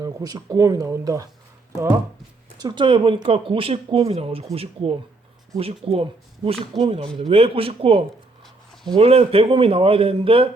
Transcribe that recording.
99옴이 나온다. 자, 측정해 보니까 99옴이 나오죠. 99옴, 99옴, 99옴이 나옵니다. 왜 99옴? 원래는 100옴이 나와야 되는데.